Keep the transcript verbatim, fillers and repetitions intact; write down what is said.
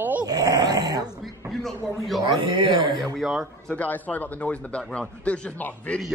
Yeah. Right here, we, you know where we are. Right here. Hell yeah, we are. So guys, sorry about the noise in the background. There's just my video.